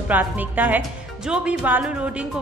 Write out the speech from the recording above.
प्राथमिकता है। जो भी बालू लोडिंग को।